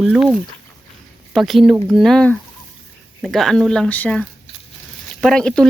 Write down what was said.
Pag hinog na, nag-aano lang siya. Parang ito.